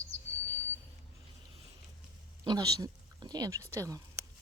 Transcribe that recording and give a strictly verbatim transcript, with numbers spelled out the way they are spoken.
Вона ж ні, вже стигла.